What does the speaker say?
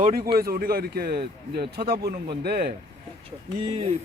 여리고에서 우리가 이렇게 이제 쳐다보는 건데 그렇죠. 이.